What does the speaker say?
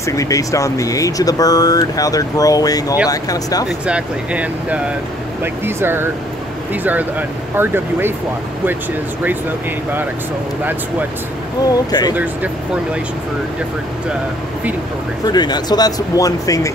Basically based on the age of the bird, how they're growing, all that kind of stuff? Exactly. And like these are an RWA flock, which is raised without antibiotics. So that's what. Oh, okay. So there's a different formulation for different feeding programs. For doing that. So that's one thing that